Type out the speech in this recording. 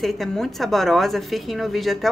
Receita é muito saborosa, fiquem no vídeo até